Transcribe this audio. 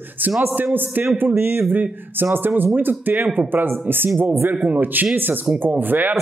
Se nós temos tempo livre, se nós temos muito tempo para se envolver com notícias, com conversas,